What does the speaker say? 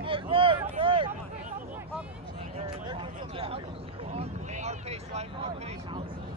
Hey, our pace, right? Our pace.